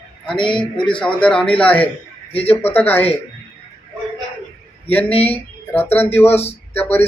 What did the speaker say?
आणि पोलीस हवालदार अनिल आहे, हे जे पथक आहे यांनी रात्रंदिवस त्या.